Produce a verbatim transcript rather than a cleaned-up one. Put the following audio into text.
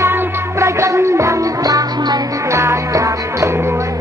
ប្រយ័ត្ននឹងខ្មាំងមិនខ្លាចស្លាប់ខ្លួន។